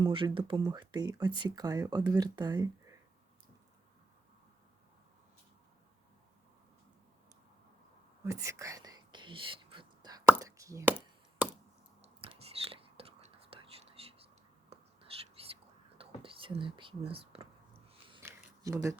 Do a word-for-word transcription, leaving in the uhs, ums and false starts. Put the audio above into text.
Можуть допомогти. Отсікаю, одвертаю. Отсікаю на якийсь, от так, так є. Всі шляхи дороги на вдачу, на щастя. Нашим військовим надходиться необхідна зброя. Буде.